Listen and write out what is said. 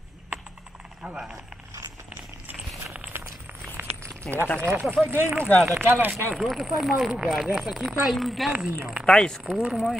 Olha lá. Essa foi bem julgada, aquelas outras foi mal julgada. Essa aqui caiu em pezinho, ó. Tá escuro, mas...